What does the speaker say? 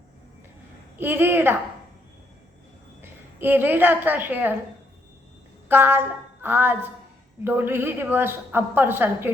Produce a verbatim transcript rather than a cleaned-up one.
IREDA. इरेडाचा share काल आज दोन्ही दिवस अप्पर सर्किट.